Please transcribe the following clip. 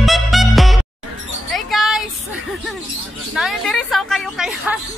Hey guys! Nayo diri sa kayo-kayan.